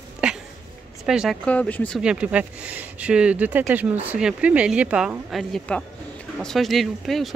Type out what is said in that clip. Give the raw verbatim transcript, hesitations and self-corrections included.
C'est pas Jacob, je me souviens plus. Bref, je, de tête là, je me souviens plus, mais elle y est pas. Hein, elle y est pas. Alors, soit je l'ai loupée, ou soit